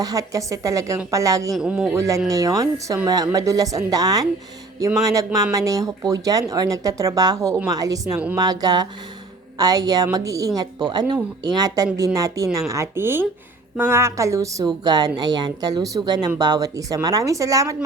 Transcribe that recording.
Lahat kasi talagang palaging umuulan ngayon. So madulas ang daan. Yung mga nagmamaneho po dyan or nagtatrabaho, umaalis ng umaga, ay mag-iingat po. Ano, ingatan din natin ang ating mga kalusugan. Ayan, kalusugan ng bawat isa. Maraming salamat.